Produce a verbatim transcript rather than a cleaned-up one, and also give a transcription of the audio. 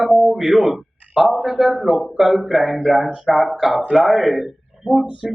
વિરુદ્ધ Bhavnagar local crime બ્રાન્ચના કાફલાએ ભુજ.